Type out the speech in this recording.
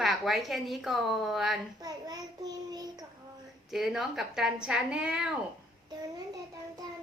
ฝากไว้แค่นี้ก่อน เปิดไว้ที่นี่ก่อน เจอน้องกัปตัน Channel เดี๋ยวนั้นจะตามตาม